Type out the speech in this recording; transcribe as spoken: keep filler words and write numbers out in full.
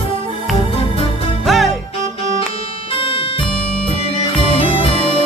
Hey!